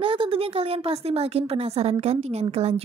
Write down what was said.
Nah, tentunya kalian pasti makin penasaran kan dengan kelanjutan.